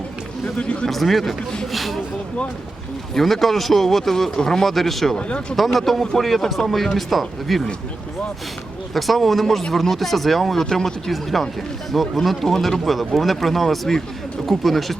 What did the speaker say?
Розумієте? І вони кажуть, що от громада рішила. Там на тому полі є так само і міста вільні. Так само вони можуть звернутися з заявою і отримати ті ділянки. Але вони того не робили, бо вони пригнали своїх куплених.